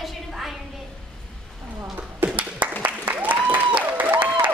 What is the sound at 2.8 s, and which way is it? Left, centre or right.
Applause, right.